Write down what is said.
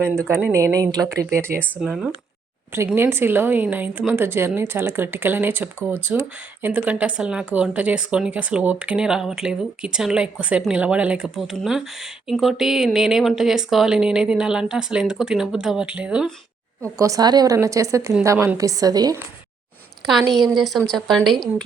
ఎందుకని నేనే ఇంట్లో ప్రిపేర్ చేస్తున్నాను. ప్రెగ్నెన్సీలో ఈ 9th month journey చాలా క్రిటికల్ అనే చెప్పుకోవచ్చు. ఎందుకంటే అసలు నాకు వంట చేసుకోవడానికి అసలు ఓపికనే రావట్లేదు. కిచెన్లో ఎక్కువసేపు నిలబడలేకపోతున్నా. ఇంకోటి, నేనే వంట చేసుకోవాలి, నేనే తినాలంటే అసలు ఎందుకో తినబుద్ధి అవ్వట్లేదు. ఒక్కోసారి ఎవరైనా చేస్తే తిందాం అనిపిస్తుంది, కానీ ఏం చేస్తాం చెప్పండి. ఇంట్లో.